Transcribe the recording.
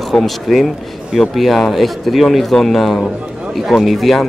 Home screen, η οποία έχει τριών ειδών εικονίδια.